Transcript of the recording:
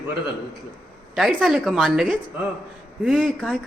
बरं झालं इथलं. टाईट झाले का मान लगेच? हा. हे काय?